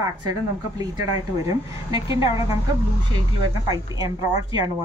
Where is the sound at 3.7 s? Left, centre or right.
Centre.